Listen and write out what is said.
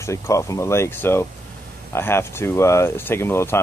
Actually caught from a lake, so I have to, it's taking a little time.